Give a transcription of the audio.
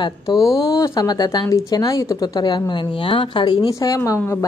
Wabarakatuh. Selamat datang di channel YouTube Tutorial Milenial. Kali ini saya mau ngebahas